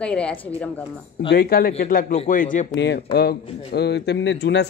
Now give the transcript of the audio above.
રહ્યા છે વિરમગામમાં. ગઈકાલે કેટલાક લોકોએ જે તેમને જૂના